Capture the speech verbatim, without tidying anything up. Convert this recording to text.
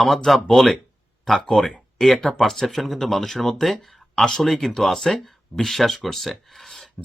জামাত যা বলে তা করে, এই একটা পারসেপশন কিন্তু মানুষের মধ্যে আসলেই কিন্তু আছে, বিশ্বাস করছে।